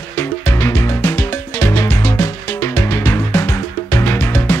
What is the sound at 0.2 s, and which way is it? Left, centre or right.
Music, left.